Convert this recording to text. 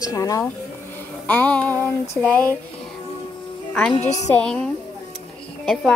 Channel, and today I'm just saying if